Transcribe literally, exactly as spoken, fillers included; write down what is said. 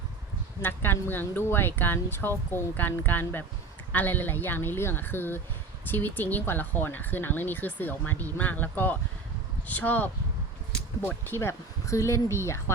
นักการเมืองด้วยการฉ้อโกงกันการแบบอะไรหลาย ๆ อย่างในเรื่องอะคือชีวิตจริงยิ่งกว่าละครอะคือหนังเรื่องนี้คือสื่อออกมาดีมาก แล้วก็ ชอบบทที่แบบคือเล่นดีอะ